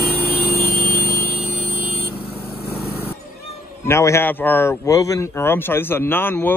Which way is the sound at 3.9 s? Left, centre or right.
Left.